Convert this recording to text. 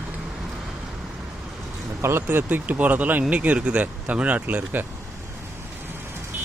இந்த பள்ளத்துக்கு தூக்கிட்டு போகிறதெல்லாம் இன்றைக்கும் இருக்குதே தமிழ்நாட்டில் இருக்க.